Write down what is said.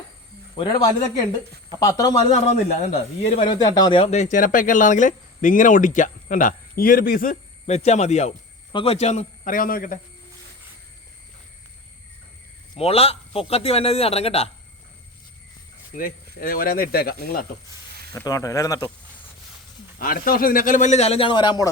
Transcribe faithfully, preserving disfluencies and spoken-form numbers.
ഒരുപാട് വലുതൊക്കെ ഉണ്ട്. അപ്പൊ അത്ര വലുത് നടണമെന്നില്ല. കണ്ടാ, ഈ ഒരു പരുവത്തിൽ നട്ടാൽ മതിയാവും. ദേ ചെനപ്പൊക്കെ ഉള്ളതാണെങ്കിൽ ഇതിങ്ങനെ ഒടിക്കാം. കണ്ടാ, ഈ ഒരു പീസ് വെച്ചാൽ മതിയാവും. നമുക്ക് വെച്ചാന്ന് അറിയാവുന്ന നോക്കട്ടെ. മുള പൊക്കത്തി വന്നത് നടണം കേട്ടാ. ദേ, ഓരോന്ന് ഇട്ടേക്കാം, നിങ്ങൾ നട്ടു. നട്ടോ നട്ടോ, എല്ലാവരും നട്ടോ. അടുത്ത വർഷം ഇതിനേക്കാളും വലിയ ചലഞ്ചാണ് വരാൻ പോണത്.